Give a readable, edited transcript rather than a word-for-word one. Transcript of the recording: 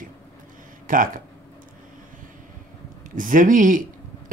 کاکە زەوی.